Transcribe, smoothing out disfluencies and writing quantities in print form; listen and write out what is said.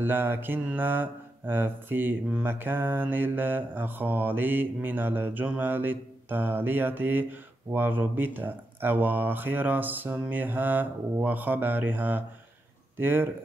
Lakinna fi məkanil xali minəl cüməli taliyəti və rubit əvaxirə ismiha və xəbəriha. Deyir,